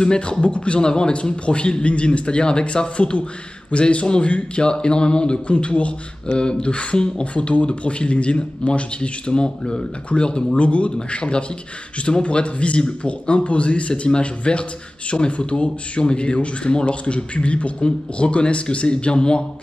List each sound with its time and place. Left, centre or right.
0.0 s speech: left
0.7 s a man's voice: left
1.3 s speech: left
10.6 s speech: left